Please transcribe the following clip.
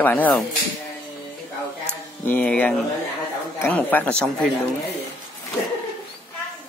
Các bạn thấy không? Nhe răng cắn một phát là xong phim luôn.